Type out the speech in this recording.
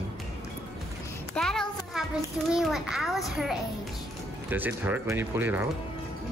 That also happens to me when I was her age. Does it hurt when you pull it out?